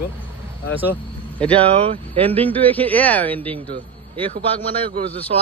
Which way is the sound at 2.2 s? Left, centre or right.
Centre.